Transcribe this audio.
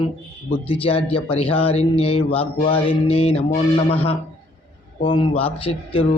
బుద్ధిజాడ్య పరిహారిణ్యై వాగ్వాదిన్యై నమో నమః. ఓం వాక్శక్తి.